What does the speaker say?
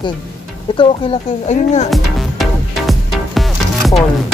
Ito okay laki. Ayun nga. Paul.